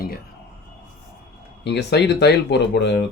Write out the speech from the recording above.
இங்கே சைடு தையல் போகிற.